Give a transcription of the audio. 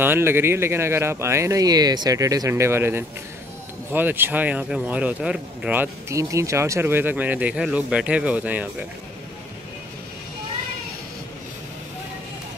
लग रही है, लेकिन अगर आप आए ना ये सैटरडे संडे वाले दिन तो बहुत अच्छा यहाँ पे माहौल होता है। और रात 3-3, 4-4 बजे तक मैंने देखा है लोग बैठे हुए होते हैं यहाँ पे।